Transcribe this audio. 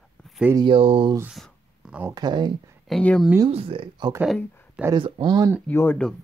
videos, okay, and your music, okay, that is on your